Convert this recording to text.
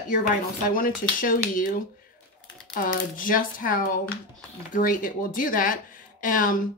your vinyl. So I wanted to show you just how great it will do that.